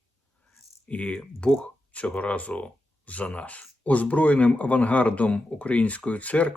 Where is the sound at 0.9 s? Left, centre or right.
Left.